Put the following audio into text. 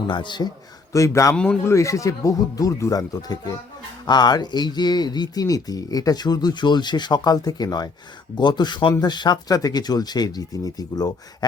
আছে। তো এই ব্রাহ্মণগুলো এসেছে বহু দূর দূরান্ত থেকে। আর এই যে রীতিনীতি, এটা শুধু চলছে সকাল থেকে নয়, গত সন্ধ্যা 7টা থেকে চলছে এই রীতিনীতিগুলো।